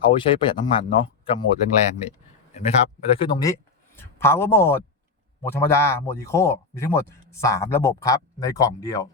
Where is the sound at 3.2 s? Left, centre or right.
Centre.